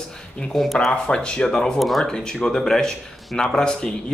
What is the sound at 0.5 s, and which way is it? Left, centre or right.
Speech, centre.